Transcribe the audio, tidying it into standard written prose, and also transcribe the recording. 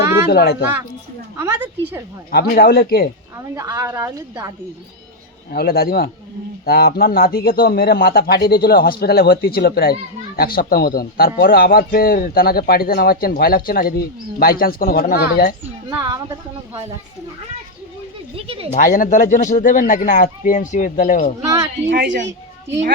বিরুদ্ধে লড়াই তো। না, আমাদের কিসের ভয়? আপনি রাহুলের কে? আমি আর রাহুলের দাদি। রাহুলের দাদিমা। তা আপনার নাতিকে তো মেরে মাথা ফাটিয়ে দিয়েছিল, হসপিটালে ভর্তি ছিল প্রায় এক সপ্তাহ মতন। তারপরে আবার ফের তানাকে পার্টিতে নামাচ্ছেন, ভয় লাগছে না যদি বাই চান্স কোনো ঘটনা ঘটে যায়? না, আমাদের কোনো ভয় লাগছে না। ভাইজানের দলের জন্য শুধু দেবেন নাকি না টিএমসি দলেও? না, টিএমসি।